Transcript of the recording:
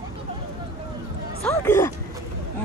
そうく。